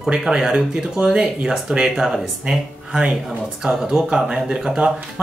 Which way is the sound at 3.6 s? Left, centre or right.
Right.